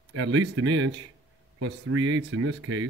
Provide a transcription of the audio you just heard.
At least an inch, plus 3/8 in this case.